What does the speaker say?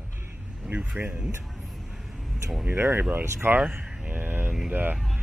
New friend, Tony there, he brought his car, and